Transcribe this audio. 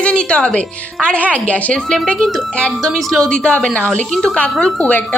নিতে হবে। আর হ্যাঁ, গ্যাসের ফ্লেমটা কিন্তু একদমই স্লো দিতে হবে, না হলে কিন্তু কাঁকরোল খুব একটা